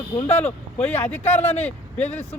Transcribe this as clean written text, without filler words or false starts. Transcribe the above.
గుండాలు పోయి అధికారులని బెదిరిస్తున్నారు.